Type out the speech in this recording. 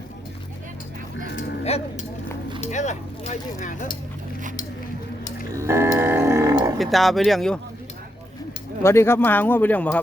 เอ๊ะ เอ๊ะ ติดตาไปเลี้ยงอยู่ สวัสดีครับ มาหางัวไปเลี้ยงบ่ครับ